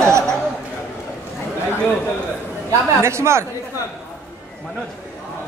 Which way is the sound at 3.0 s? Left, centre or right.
Right.